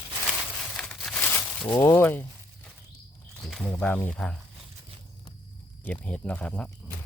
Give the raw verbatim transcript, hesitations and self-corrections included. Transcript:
โอ้ย มือบ้ามีพัง เก็บเห็ดเนาะครับเนาะ